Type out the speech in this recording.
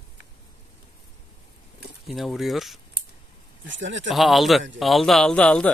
Yine vuruyor. Üç tane Aha aldı. Bence. Aldı aldı aldı.